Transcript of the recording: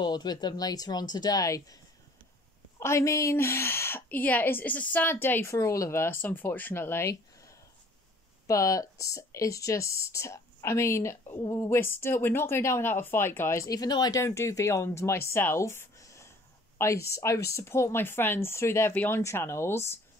With them later on today. I mean, yeah, it's a sad day for all of us, unfortunately. But it's just, I mean, we're not going down without a fight, guys. Even though I don't do Beyond myself, I support my friends through their Beyond channels.